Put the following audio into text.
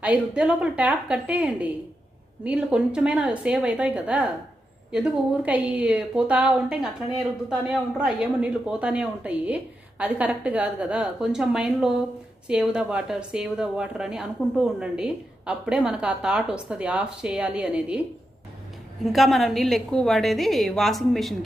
అవి రుద్దే లోపల ట్యాప్ కట్టేయండి, నీళ్ళు కొంచెమైనా సేవ్ అవుతాయి కదా. ఎందుకు ఊరికి అవి పోతా ఉంటే ఇంక అట్లనే రుద్దుతానే ఉంటారు, అయ్యేమో నీళ్ళు పోతానే ఉంటాయి. అది కరెక్ట్ కాదు కదా. కొంచెం మైండ్లో save the water, save the water అని అనుకుంటూ ఉండండి. అప్పుడే మనకు ఆ థాట్ వస్తుంది ఆఫ్ చేయాలి అనేది. ఇంకా మనం నీళ్ళు ఎక్కువ వాడేది వాషింగ్ మెషిన్కి.